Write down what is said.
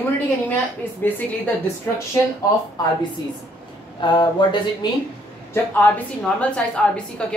Hemolytic anemia is basically the destruction of RBCs. What does it mean? जब RBC, normal size RBC का क्या